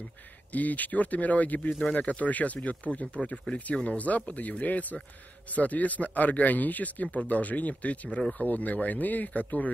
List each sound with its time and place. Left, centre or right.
0.5 s a man's voice: left